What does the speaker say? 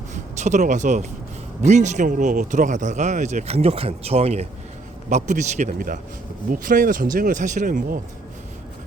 쳐들어가서 무인지경으로 들어가다가 이제 강력한 저항에 맞부딪히게 됩니다. 우크라이나 전쟁을 사실은 뭐.